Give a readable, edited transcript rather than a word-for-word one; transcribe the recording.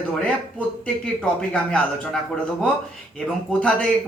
ধরে প্রত্যেকটি টপিক আমি আলোচনা করে দেবো এবং কোথা থেকে।